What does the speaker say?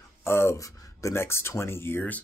of the next 20 years.